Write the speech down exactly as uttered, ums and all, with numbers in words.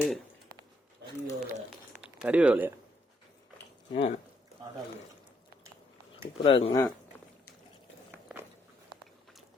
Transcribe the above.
கறி வேகலையா? ஏன் சூப்பராக இருக்குங்க.